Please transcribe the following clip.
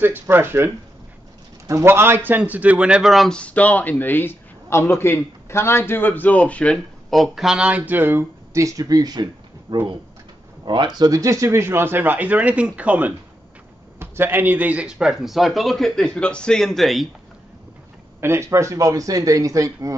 Expression, and what I tend to do whenever I'm starting these, I'm looking, can I do absorption or can I do distribution rule? All right, so the distribution rule, I'm saying, right, is there anything common to any of these expressions? So if I look at this, we've got C and D, an expression involving C and D, and you think,